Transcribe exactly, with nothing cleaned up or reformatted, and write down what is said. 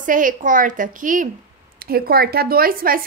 Você recorta aqui, recorta dois, faz